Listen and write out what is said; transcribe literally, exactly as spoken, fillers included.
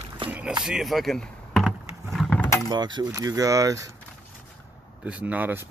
I'm gonna see if I can unbox it with you guys. This is not a